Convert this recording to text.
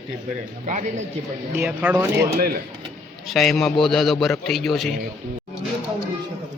દેખાડો ને. સાહેબમાં બહુ દાદો બરફ થઈ ગયો છે.